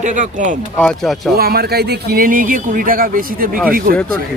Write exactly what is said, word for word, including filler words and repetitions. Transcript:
টাকা কম। আচ্ছা আচ্ছা। ও আমার কাছ দিয়ে কিনে নিয়ে গিয়ে কুড়ি টাকা বেশিতে বিক্রি করছে।